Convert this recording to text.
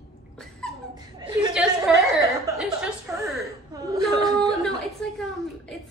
She's just her. It's just her. No, it's like.